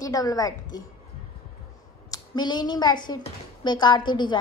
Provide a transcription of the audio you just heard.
Double bed की मिली नहीं bedsheet, बेकार थी डिजाइन।